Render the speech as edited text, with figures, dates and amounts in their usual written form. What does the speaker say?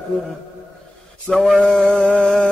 سواء.